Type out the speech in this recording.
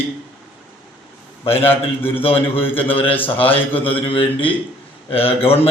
വയനാട്ടിൽ ദുരിതമനുഭവിക്കുന്നവരെ സഹായിക്കുന്നതിനു വേണ്ടി ഗവൺമെൻറ്.